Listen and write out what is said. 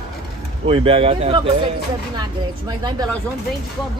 Ô, em BH tem até... Você que isso é vinagrete, mas lá em Belo Horizonte vende com